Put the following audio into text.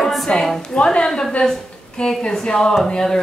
One end of this cake is yellow and the other